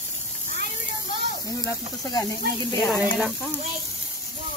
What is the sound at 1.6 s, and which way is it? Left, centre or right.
Speech, centre.